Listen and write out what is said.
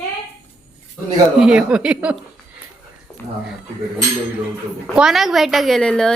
निघालो. हा, ठीक आहे. इलो, इलो, इलो. कोणाक भेटा गेलेलं?